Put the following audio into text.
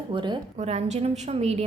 ஒரு 5 நிமிஷம் மீடியம்.